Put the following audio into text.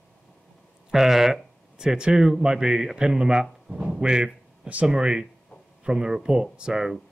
Tier 2 might be a pin on the map with a summary from the report. So